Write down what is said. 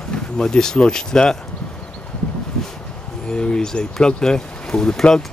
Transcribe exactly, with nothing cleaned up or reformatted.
I dislodged that. There is a plug there. Pull the plug.